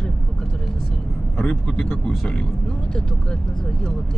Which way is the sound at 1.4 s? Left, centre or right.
Centre.